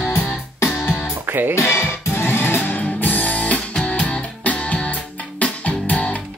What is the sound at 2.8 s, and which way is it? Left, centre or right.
Music, left.